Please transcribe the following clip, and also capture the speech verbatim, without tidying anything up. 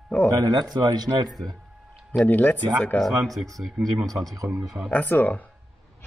Oh. Deine letzte war die schnellste. Ja, die letzte Die sogar. achtundzwanzigste. Ich bin siebenundzwanzig Runden gefahren. Ach so.